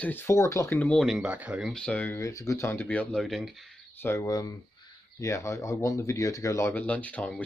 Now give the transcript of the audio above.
It's 4 o'clock in the morning back home, so it's a good time to be uploading. So yeah, I want the video to go live at lunchtime, which